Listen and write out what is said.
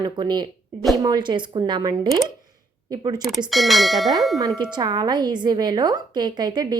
అనుకుని డీమౌల్డ్ చేసుకుందామండి. ఇప్పుడు చూపిస్తున్నాను కదా, మనకి చాలా ఈజీ వేలో కేక్ అయితే.